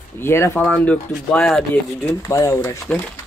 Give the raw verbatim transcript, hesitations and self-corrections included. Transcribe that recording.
Yere falan döktü. Bayağı bir yedi dün. Bayağı uğraştı.